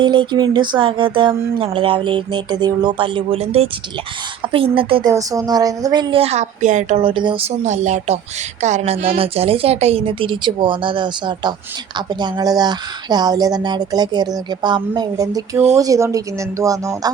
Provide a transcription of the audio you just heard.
ലേക്ക് വീണ്ടും സ്വാഗതം. ഞങ്ങൾ രാവിലെ എഴുന്നേറ്റതേ ഉള്ളൂ, പല്ല് പോലും തേച്ചിട്ടില്ല. അപ്പോൾ ഇന്നത്തെ ദിവസം എന്ന് പറയുന്നത് വലിയ ഹാപ്പി ആയിട്ടുള്ളൊരു ദിവസമൊന്നും അല്ല കേട്ടോ. കാരണം എന്താണെന്ന് വെച്ചാൽ ചേട്ടാ ഇന്ന് തിരിച്ചു പോകുന്ന ദിവസം കേട്ടോ. അപ്പോൾ ഞങ്ങളിതാ രാവിലെ തന്നെ അടുക്കള കയറി നോക്കിയപ്പോൾ അമ്മ ഇവിടെ എന്തൊക്കെയോ ചെയ്തുകൊണ്ടിരിക്കുന്നു. എന്തുവാന്നോ.